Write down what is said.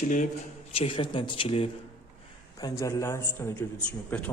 Tikilib, keyfiyyətlə tikilib. Pəncərələrin üstünə də gördüyünüz kimi beton.